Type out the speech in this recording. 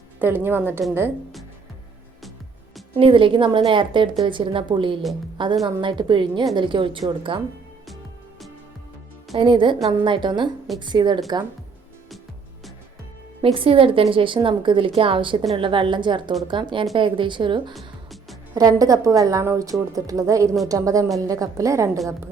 തെളിഞ്ഞ് വന്നിട്ടുണ്ട്. ഇനി ഇതിലേക്ക് നമ്മൾ നേരത്തെ എടുത്ത് വെച്ചിരുന്ന പുളിയില്ലേ, അത് നന്നായിട്ട് പിഴിഞ്ഞ് ഇതിലേക്ക് ഒഴിച്ചു കൊടുക്കാം. ഇനി ഇത് നന്നായിട്ടൊന്ന് മിക്സ് ചെയ്തെടുക്കാം. മിക്സ് ചെയ്തെടുത്തതിന് ശേഷം നമുക്കിതിലേക്ക് ആവശ്യത്തിനുള്ള വെള്ളം ചേർത്ത് കൊടുക്കാം. ഞാനിപ്പോൾ ഏകദേശം ഒരു 2 കപ്പ് വെള്ളമാണ് ഒഴിച്ചു കൊടുത്തിട്ടുള്ളത്. 250 ml കപ്പിൽ 2 കപ്പ്.